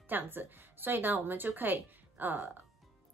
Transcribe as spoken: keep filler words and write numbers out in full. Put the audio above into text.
这样子。所以呢，我们就可以呃。